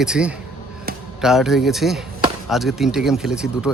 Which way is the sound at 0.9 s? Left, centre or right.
Right.